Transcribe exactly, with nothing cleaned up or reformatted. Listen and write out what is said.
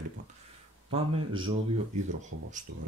Λοιπόν, πάμε ζώδιο υδροχόος τώρα.